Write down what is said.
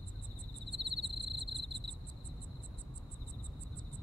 (no speech)